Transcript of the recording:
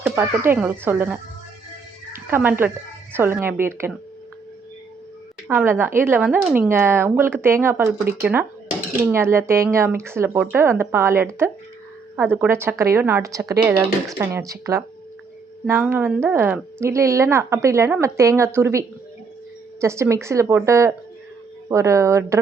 பார்த்துட்டு எங்களுக்கு சொல்லுங்கள், கமெண்ட்டில் சொல்லுங்கள் எப்படி இருக்குன்னு. அவ்வளோதான். இதில் வந்து நீங்கள் உங்களுக்கு தேங்காய் பால் பிடிக்குன்னா நீங்கள் அதில் தேங்காய் மிக்சியில் போட்டு அந்த பால் எடுத்து அது கூட சர்க்கரையோ நாட்டு சர்க்கரையோ ஏதாவது மிக்ஸ் பண்ணி வச்சுக்கலாம். நாங்கள் வந்து இல்லைன்னா அப்படி இல்லைன்னா நம்ம தேங்காய் துருவி ஜஸ்ட்டு மிக்சியில் போட்டு ஒரு.